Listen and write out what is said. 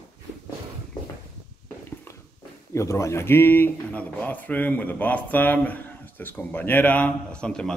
Y otro baño aquí, another bathroom with a bathtub. Este es con bañera, bastante más.